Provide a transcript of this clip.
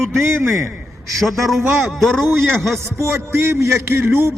Людини, що дарує Господь тим, які люблять.